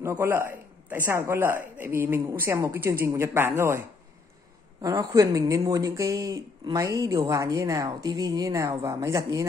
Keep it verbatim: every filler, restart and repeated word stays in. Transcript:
Nó có lợi. Tại sao có lợi? Tại vì mình cũng xem một cái chương trình của Nhật Bản rồi. Nó, nó khuyên mình nên mua những cái máy điều hòa như thế nào, tivi như thế nào và máy giặt như thế nào.